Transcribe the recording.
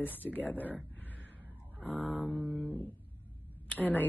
This together. And I